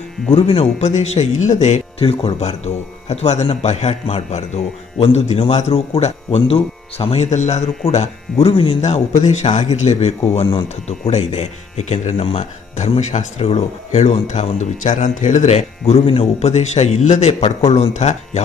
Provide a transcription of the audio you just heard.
ಗುರುವಿನ ಉಪದೇಶ ಇಲ್ಲದೆ ತಿಳ್ಕೊಳ್ಬಾರ್ದು ಅಥವಾ ಅದನ್ನು ಬೈಹಾಟ್ ಮಾಡಬಾರ್ದು. ಒಂದು ದಿನವಾದರೂ ಕೂಡ, ಒಂದು ಸಮಯದಲ್ಲಾದರೂ ಕೂಡ ಗುರುವಿನಿಂದ ಉಪದೇಶ ಆಗಿರಲೇಬೇಕು ಅನ್ನುವಂಥದ್ದು ಕೂಡ ಇದೆ. ಏಕೆಂದರೆ ನಮ್ಮ ಧರ್ಮಶಾಸ್ತ್ರಗಳು ಹೇಳುವಂಥ ಒಂದು ವಿಚಾರ ಅಂತ ಹೇಳಿದ್ರೆ, ಗುರುವಿನ ಉಪದೇಶ ಇಲ್ಲದೆ ಪಡ್ಕೊಳ್ಳುವಂಥ ಯಾವ